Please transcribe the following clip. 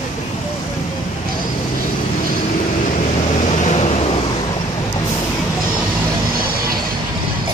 (no speech)